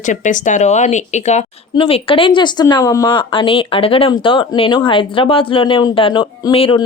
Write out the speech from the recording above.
చెప్పేస్తారో అని. ఇక నువ్వు ఇక్కడేం చేస్తున్నావమ్మా అని అడగడంతో నేను హైదరాబాద్లోనే ఉంటాను, మీరు.